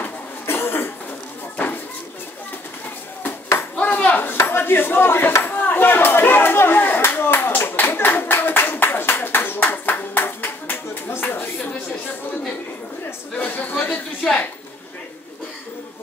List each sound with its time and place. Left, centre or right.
0.5 s cough: left
3.3 s ping: left
3.7 s speech: left
5.4 s speech: left
7.0 s clapping: left
13.4 s a man's voice: left